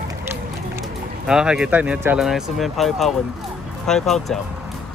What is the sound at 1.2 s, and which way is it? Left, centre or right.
Speech, centre.